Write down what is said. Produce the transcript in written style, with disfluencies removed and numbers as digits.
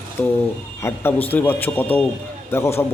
তো হাটটা বুঝতেই পারছো কত, দেখো সব।